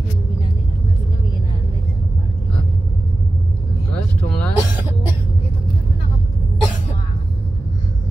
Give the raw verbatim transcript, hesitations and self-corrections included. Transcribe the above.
Winginane kan kudune winginane jaluk parkir. Hah? Wes do mlaku. Ya tapi kan menangkap.